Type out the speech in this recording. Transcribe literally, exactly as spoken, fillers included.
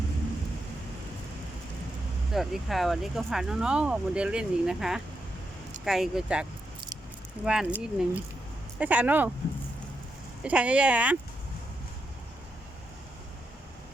สวัสดีค่ะ วันนี้ก็พาน้องๆออกมาเดินเล่นอีกนะคะ ไกลกว่าจาก ที่บ้านนิดนึงไปชานโน่ ไปชานเยอะๆนะ